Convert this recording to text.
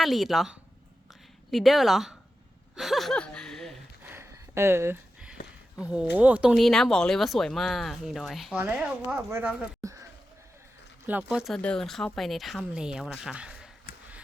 Lead เหรอ Leader เหรอ เออ โอ้โห ตรงนี้นะบอกเลยว่าสวยมากยิงดอย พอแล้วพ่อไม่ต้อง เราก็จะเดินเข้าไปในถ้ำแล้วนะคะ